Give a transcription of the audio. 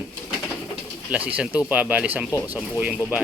Plus isang tupa, bali 10. 10 yung babae.